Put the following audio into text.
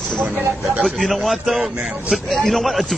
But you know what, though? But you know what? A